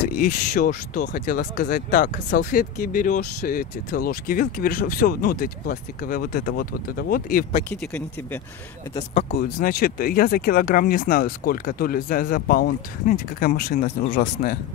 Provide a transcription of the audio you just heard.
Еще что хотела сказать. Так, салфетки берешь, эти ложки, вилки берешь, все, ну, вот эти пластиковые, вот это вот, вот это вот, и в пакетик они тебе это спакуют. Значит, я за килограмм не знаю сколько, то ли за pound. Знаете, какая машина ужасная.